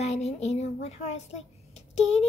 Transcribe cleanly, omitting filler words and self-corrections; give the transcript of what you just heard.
Riding in a one horse sleigh. Giddy.